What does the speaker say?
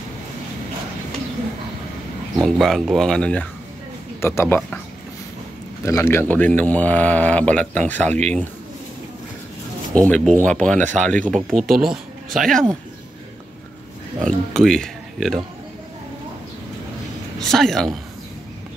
Magbago ang ano niya, tataba. Nalagyan ko din ng mga balat ng saging. Oh, may bunga pa nga, nasali ko pagputol oh. Sayang. Agoy, you know. Sayang.